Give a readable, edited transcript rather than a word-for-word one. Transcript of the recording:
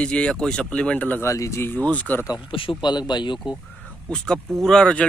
लीजिए या कोई सप्लीमेंट लगा लीजिए, यूज़ करता हूँ पशुपालक भाइयों को उसका पूरा रिजल्ट।